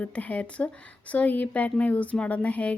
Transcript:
ಇರುತ್ತೆ hairs. So ಈ ಪ್ಯಾಕ್ನ use ಮಾಡೋದನ್ನ ಹೇಗೆ.